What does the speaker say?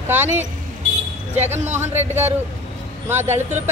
కానీ జగన్మోహన్ రెడ్డి గారు మా దళితులపై